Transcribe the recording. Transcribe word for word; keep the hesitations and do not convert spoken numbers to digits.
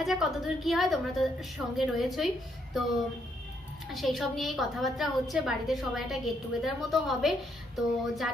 যাক কতদূর কি হয়, তোমরা তো সঙ্গে রয়েছোই। তো সেই সব নিয়েই কথাবার্তা হচ্ছে, বাড়িতে সবাই একটা গেট টুগেদার মতো হবে। তো।